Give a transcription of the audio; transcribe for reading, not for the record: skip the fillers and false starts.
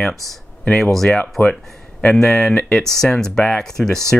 Amps, enables the output, and then it sends back through the